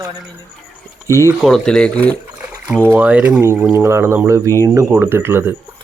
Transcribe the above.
ഈ കുളത്തിലേക്ക് 3000 മീൻ കുഞ്ഞുങ്ങളാണ് നമ്മൾ വീണ്ടും കൊടുത്തിട്ടുള്ളത്.